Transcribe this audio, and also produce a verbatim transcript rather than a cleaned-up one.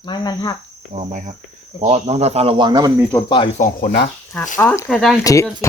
ไม้มันหัก อ๋อไม่ครับเพราะน้องทาซานระวังนะมันมีโจรป่าอยู่สองคนนะ ค่ะอ๋อเคยได้ ที่